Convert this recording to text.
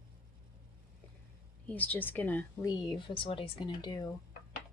He's just gonna leave is what he's gonna do.